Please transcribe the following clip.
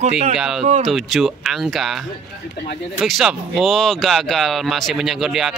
Tinggal 7 angka. Fix up. Oh, gagal, masih menyangkut di atas.